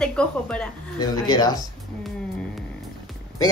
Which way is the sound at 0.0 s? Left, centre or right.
Centre.